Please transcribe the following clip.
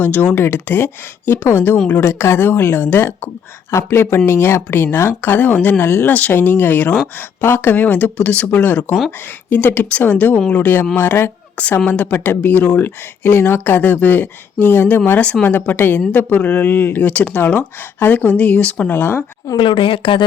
கொஞ்சோண்டு எடுத்து இப்போ வந்து உங்களுடைய கதவுகளில் வந்து அப்ளை பண்ணீங்க அப்படின்னா கதவு வந்து நல்லா ஷைனிங் ஆயிரும், பார்க்கவே வந்து புதுசு போல் இருக்கும். இந்த டிப்ஸை வந்து உங்களுடைய மர சம்மந்தப்பட்ட பீரோல் இல்லைன்னா கதவு, நீங்கள் வந்து மர சம்மந்தப்பட்ட எந்த பொருள் வச்சுருந்தாலும் அதுக்கு வந்து யூஸ் பண்ணலாம். உங்களுடைய கதவு.